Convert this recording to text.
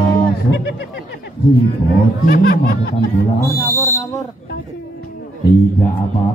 Masuk si bocil memasukkan bola. Ngawur, ngawur. Tidak apa.